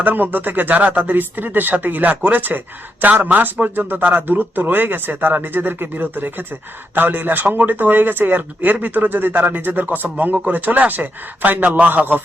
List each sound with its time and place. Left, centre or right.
0.0 s a man's voice: right